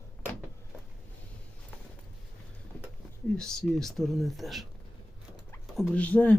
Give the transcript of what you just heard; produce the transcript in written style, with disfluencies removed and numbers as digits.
І з цієї сторони теж обрізаємо.